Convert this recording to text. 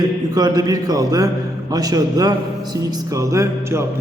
Yukarıda 1 kaldı. Aşağıda sin x kaldı. Cevap.